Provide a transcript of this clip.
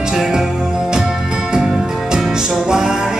To go. So why?